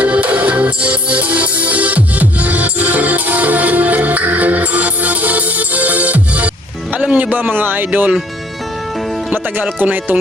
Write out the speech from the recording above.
Alam niyo ba mga idol, matagal ko na itong